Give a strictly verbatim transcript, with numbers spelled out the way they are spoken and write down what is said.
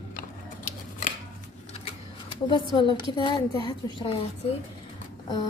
وبس والله بكذا انتهت مشترياتي. آه.